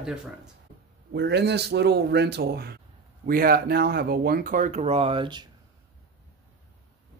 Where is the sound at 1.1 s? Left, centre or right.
Right; by 5.4 s centre.